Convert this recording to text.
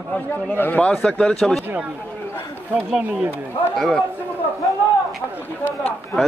Bağırsakları çalış. Toplarını yedi. Evet.